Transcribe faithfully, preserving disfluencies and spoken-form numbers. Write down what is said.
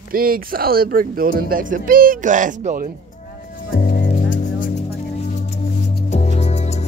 Big solid brick building back to big glass building.